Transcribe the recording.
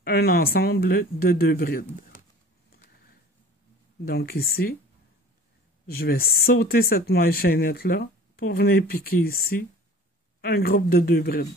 Un ensemble de deux brides. Donc ici, je vais sauter cette maille chaînette-là pour venir piquer ici un groupe de deux brides.